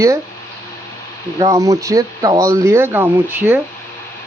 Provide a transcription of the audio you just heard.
গা মুছিয়ে, টাওয়াল দিয়ে গা মুছিয়ে।